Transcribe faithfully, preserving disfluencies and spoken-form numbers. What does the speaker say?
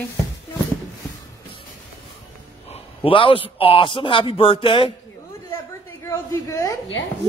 Well, that was awesome. Happy birthday. Ooh, did that birthday girl do good? Yes.